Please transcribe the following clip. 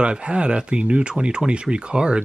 I've had at the new 2023 card.